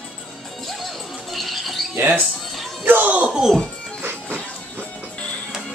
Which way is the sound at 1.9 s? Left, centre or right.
Right.